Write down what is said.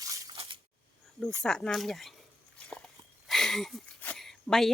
ดูสระน้ำใหญ่ ใบ